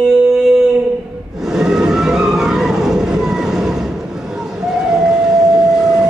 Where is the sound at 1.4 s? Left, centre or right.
Centre.